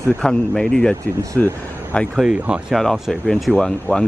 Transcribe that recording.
是看美丽的景致，还可以下到水边去玩玩。